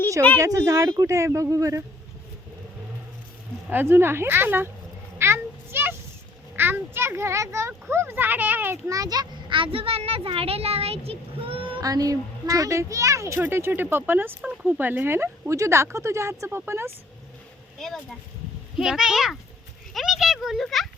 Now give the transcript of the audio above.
शेवग्याचं झाड कुठे आहे बघू बरं. अजून आहे त्याला? आमच्या घराजवळ खूप झाडे आहेत. माझ्या आजोबांना झाडे लावायची खूप आणि छोटे माहिती आहे. छोटे छोटे पपनस पण खूप आले आहे ना. उजू, दाखव तुझ्या हातचं पपनस. हे बघा, हे दाखव. बाया, हे मी काय बोलू का?